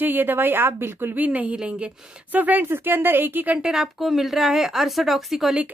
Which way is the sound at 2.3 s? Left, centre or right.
Right.